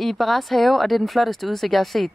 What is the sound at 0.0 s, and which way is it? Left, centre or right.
A woman's voice, centre.